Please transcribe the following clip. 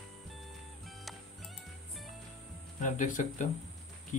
आप देख सकते हो कि।